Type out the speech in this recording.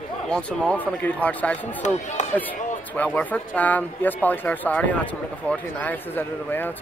Once a month and a good hard session, so it's well worth it. Yes, Ballyclare Saturday, and that's what we're looking forward to now. This is out of the way, and it's